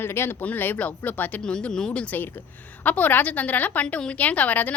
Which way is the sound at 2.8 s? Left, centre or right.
Left.